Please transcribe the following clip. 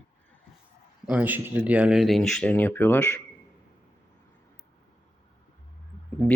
Aynı şekilde diğerleri de inişlerini yapıyorlar.